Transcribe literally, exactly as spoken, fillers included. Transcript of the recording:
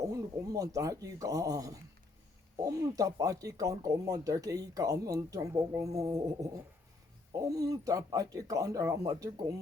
Om ta pa chi con ko mo te ki ka mon trong bo ko mo. Om ta pa chi con ra ma te ko.